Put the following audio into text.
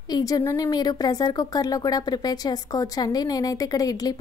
ఈ జున్నుని మీరు ప్రెషర్ కుక్కర్లో కూడా ప్రిపేర్ చేసుకోవచ్చండి. నేనైతే ఇక్కడ ఇడ్లీ